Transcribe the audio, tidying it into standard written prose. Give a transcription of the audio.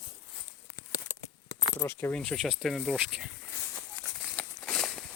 Трошки в іншу частину дошки.